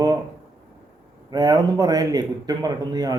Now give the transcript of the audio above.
അപ്പോൾ വേറെ ഒന്നും പറയാനില്ലേ, കുറ്റം പറഞ്ഞിട്ടൊന്നും.